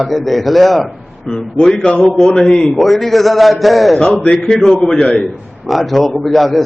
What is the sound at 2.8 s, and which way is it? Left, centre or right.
A man's voice, centre.